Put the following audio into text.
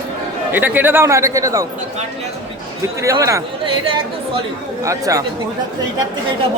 এটা কেটে দাও না, এটা কেটে দাও, বিক্রি হবে না। এটা একদম সলিড। আচ্ছা। এইটার থেকে এটা।